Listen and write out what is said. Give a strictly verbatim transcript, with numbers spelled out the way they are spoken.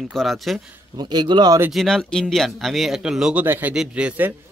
করা আছে এবং এগুলো অরিজিনাল ইন্ডিয়ান। আমি একটা লোগো দেখাই দিই ড্রেসের।